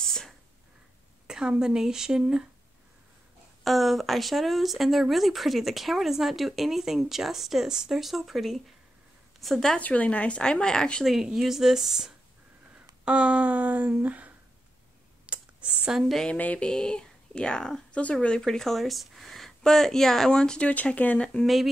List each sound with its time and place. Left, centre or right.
0.0 s a sound: centre
1.2 s speech: centre
3.6 s speech: centre
9.8 s speech: left
11.2 s speech: centre
13.0 s a sound: centre
15.2 s computer keyboard: right
16.0 s speech: centre
16.3 s speech: left
16.6 s speech: centre
18.4 s speech: centre
20.7 s speech: left